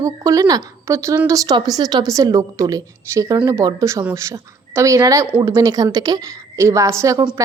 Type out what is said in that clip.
বুক করলে না প্রচণ্ড স্টপেজে স্টপেজে লোক তোলে, সে কারণে বড্ড সমস্যা। তবে এনারা উঠবেন এখান থেকে। এই বাসও এখন প্রায়।